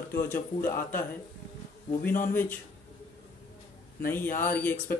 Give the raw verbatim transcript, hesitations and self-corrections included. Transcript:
करते हो और जब फूड आता है वो भी नॉन वेज। नहीं यार, ये एक्सपेक्ट।